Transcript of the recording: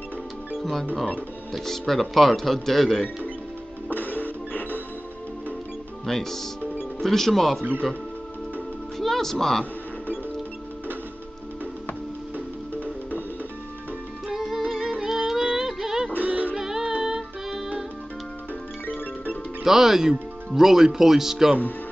Come on. Oh, they spread apart. How dare they? Nice. Finish him off, Lucca. Plasma! Die, you roly-poly scum.